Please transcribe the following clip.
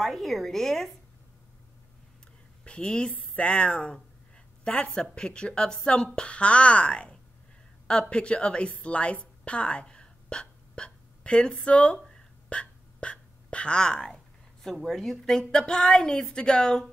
Right here it is. P sound. That's a picture of some pie. A picture of a sliced pie. P, p, pencil, p, p, pie. So where do you think the pie needs to go?